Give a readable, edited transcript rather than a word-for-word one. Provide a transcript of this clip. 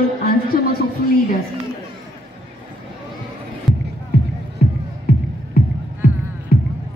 And symbols of leaders.